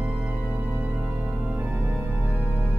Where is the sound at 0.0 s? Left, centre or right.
Right.